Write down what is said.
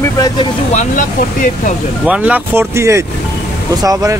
আমি প্ৰাইচ ৰাখিছোঁ 1,48,000। 1,48,000। তো চাব পাৰে।